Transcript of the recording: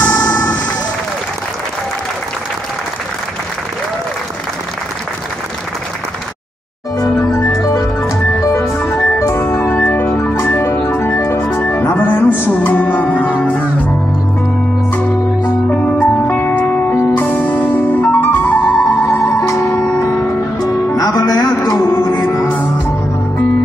Napule è nu sole amaro. Napule è addore 'e mare.